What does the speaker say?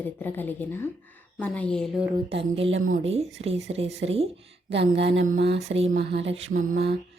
చరిత్ర కలిగిన మన ఏలూరు తంగెళ్ళమూడి శ్రీ శ్రీ శ్రీ గంగానమ్మ శ్రీ మహాలక్ష్మమ్మ.